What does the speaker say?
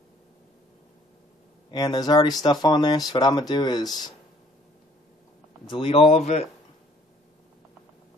And there's already stuff on there, so what I'm going to do is delete all of it.